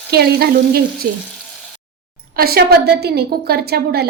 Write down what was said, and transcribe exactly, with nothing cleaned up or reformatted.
केळी घालून घ्यायची. अशा पद्धतीने कुकरच्या बुडाला.